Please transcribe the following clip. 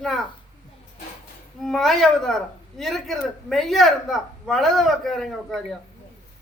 நான் மாய அவதாரம் இருக்கிறது மெய்யா இருந்தா வலது உக்காருங்க உக்காரியா.